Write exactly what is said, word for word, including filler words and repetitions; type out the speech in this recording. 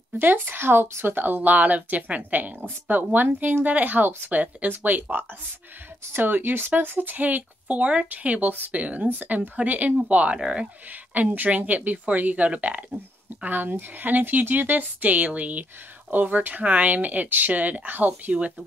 This helps with a lot of different things, but one thing that it helps with is weight loss. So you're supposed to take four tablespoons and put it in water and drink it before you go to bed. Um, and if you do this daily, over time, it should help you with